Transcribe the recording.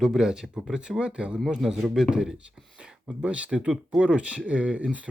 Добряче попрацювати, але можна зробити річ. От бачите, тут поруч інструмент.